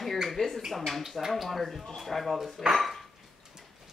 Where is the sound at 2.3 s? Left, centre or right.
Centre.